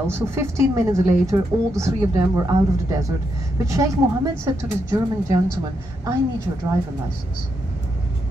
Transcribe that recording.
So 15 minutes later, all the three of them were out of the desert. But Sheikh Mohammed said to this German gentleman, "I need your driver license."